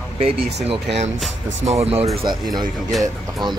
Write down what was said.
Baby single cams, the smaller motors that, you know, you can get, the Honda.